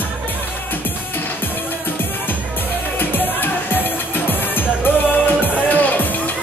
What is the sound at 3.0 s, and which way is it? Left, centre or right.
Music, left.